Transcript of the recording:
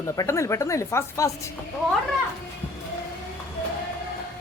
പെട്ടെന്നില്ല, പെട്ടെന്നില്ല, fast fast.